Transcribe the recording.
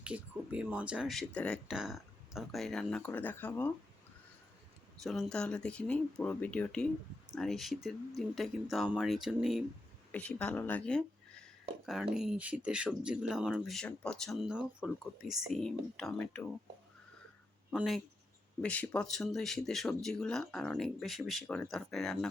কি খুবই মজার শীতের একটা তরকারি রান্না করে দেখাবো। চলুন তাহলে দেখে নিই পুরো ভিডিওটি। আর এই শীতের দিনটা কিন্তু আমার এই জন্যেই বেশি ভালো লাগে, কারণ এই শীতের সবজিগুলো আমার ভীষণ পছন্দ। ফুলকপি, সিম, টমেটো অনেক বেশি পছন্দ এই শীতের সবজিগুলো, আর অনেক বেশি বেশি করে তরকারি রান্না।